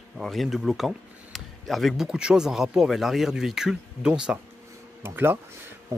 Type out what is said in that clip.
Rien de bloquant. Avec beaucoup de choses en rapport avec l'arrière du véhicule, dont ça. Donc là, on